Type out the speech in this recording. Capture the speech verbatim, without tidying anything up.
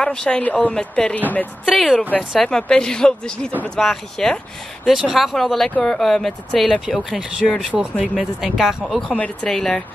Waarom zijn jullie allemaal met Perry met de trailer op wedstrijd? Maar Perry loopt dus niet op het wagentje. Dus we gaan gewoon altijd lekker uh, met de trailer. Heb je ook geen gezeur. Dus volgende week met het N K gaan we ook gewoon met de trailer.